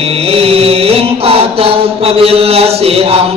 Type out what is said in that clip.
Patah. Apabila si